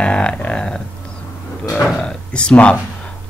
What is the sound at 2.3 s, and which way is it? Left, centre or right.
Speech, centre.